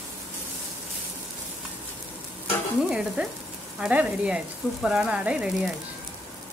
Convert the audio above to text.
இனி எடுத்து அடை ரெடி ஆயிடுச்சு. சூப்பரான அடை ரெடி ஆயிடுச்சு.